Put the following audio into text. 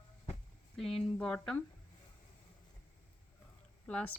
Plain bottom plus.